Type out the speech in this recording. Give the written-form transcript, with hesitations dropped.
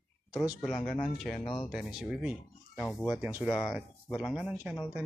Terus berlangganan channel Tenis UIP. Nah, buat yang sudah berlangganan channel